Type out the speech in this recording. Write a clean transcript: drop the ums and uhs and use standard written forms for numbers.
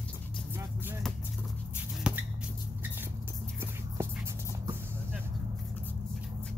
We got today.